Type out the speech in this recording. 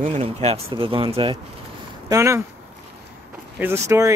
Aluminum cast of a bonsai. Don't know. Here's a story.